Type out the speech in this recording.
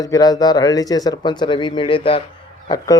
बिराजदार, हळ्ळीचे सरपंच रवी मेडेदार, अक्कल.